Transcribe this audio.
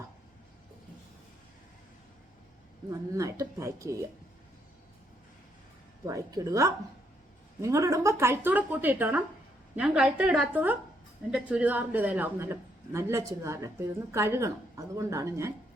നന്നായിട്ട് പാക്ക് ചെയ്യുക, പാക്കിടുക. നിങ്ങളിടുമ്പോൾ കഴുത്തൂടെ കൂട്ടിയിട്ടോണം. ഞാൻ കഴുത്തിടാത്തത് എന്റെ ചുരിദാറിന്റെ ഇതെല്ലാം നല്ല നല്ല ചുരിദാറിന്റെ. അപ്പോൾ ഇതൊന്ന് കഴുകണം, അതുകൊണ്ടാണ് ഞാൻ.